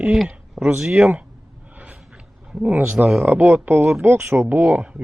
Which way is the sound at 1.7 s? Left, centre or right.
Right.